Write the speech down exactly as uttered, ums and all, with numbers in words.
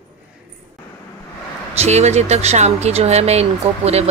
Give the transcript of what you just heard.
छः बजे तक शाम की जो है मैं इनको पूरे।